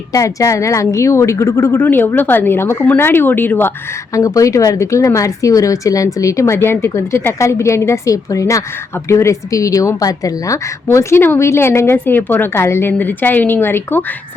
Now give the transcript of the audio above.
விட்டாச்சா, அதனால் அங்கேயும் ஓடி குடு குடு குடுன்னு எவ்வளோ நமக்கு முன்னாடி ஓடிடுவா. அங்கே போயிட்டு வரதுக்குள்ளே நம்ம அரிசி ஊற வச்சிடலான்னு சொல்லிட்டு மத்தியானத்துக்கு வந்துட்டு தக்காளி பிரியாணி தான் செய்ய போகிறேன்னா அப்படியே ஒரு ரெசிபி வீடியோவும் பார்த்துடலாம். மோஸ்ட்லி நம்ம வீட்டில் என்னங்க செய்ய போகிறோம், காலையில் எழுந்திரிச்சா ஈவினிங் வரைக்கும்.